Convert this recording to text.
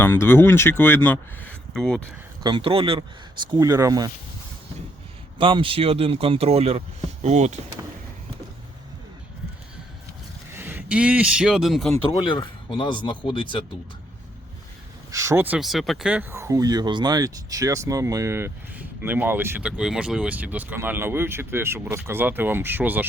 Там двигунчик видно. Вот, контролер з кулерами. Там ще один контролер. Вот. І ще один контролер у нас знаходиться тут. Що це все таке? Хуй його знають. Чесно, ми не мали ще такої можливості досконально вивчити, щоб розказати вам, що за.